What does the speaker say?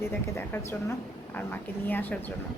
দিদাকে দেখার জন্য আর মাকে নিয়ে আসার জন্য।